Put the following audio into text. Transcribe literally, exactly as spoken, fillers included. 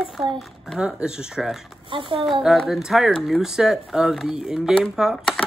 Huh? It's just trash. Uh, the entire new set of the in-game pops.